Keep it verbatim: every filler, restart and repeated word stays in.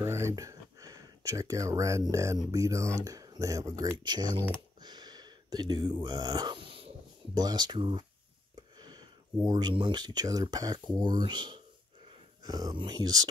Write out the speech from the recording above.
Subscribed. Check out Rad and Dad and B-Dog. They have a great channel. They do uh, blaster wars amongst each other, pack wars. Um, he's